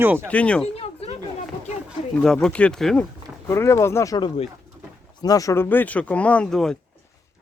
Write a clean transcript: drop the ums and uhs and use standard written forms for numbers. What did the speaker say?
Тіньок, тіньок. Тіньок зробимо, а боки відкриємо. Да, боки відкрий. Ну, королева зна, що робить. Зна, що робить, що командувати.